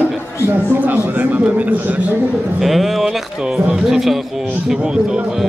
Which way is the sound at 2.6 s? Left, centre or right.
Centre.